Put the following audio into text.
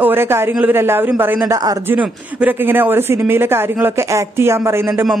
ഓരോ കാര്യങ്ങൾ ഇവരെല്ലാവരും പറയുന്നുണ്ട്. അർജുനും ഇവരൊക്കെ ഇങ്ങനെ ഓരോ സിനിമയിലെ കാര്യങ്ങളൊക്കെ ആക്ട് ചെയ്യാൻ പറയുന്നുണ്ട്.